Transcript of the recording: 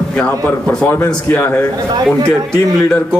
यहाँ पर परफॉर्मेंस किया है, उनके टीम लीडर को।